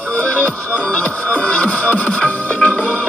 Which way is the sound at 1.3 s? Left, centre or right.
Left.